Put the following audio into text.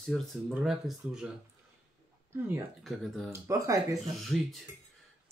Сердце мрак и стужа. Нет. Как это? Плохая песня. Жить.